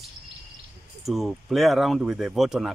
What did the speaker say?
To play around with the vote on.